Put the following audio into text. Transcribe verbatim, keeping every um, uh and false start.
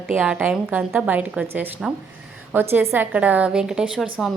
ఆ టైంకి అంతా బయటకు వచ్చేసినాం. వచ్చేసి అక్కడ వెంకటేశ్వర స్వామి.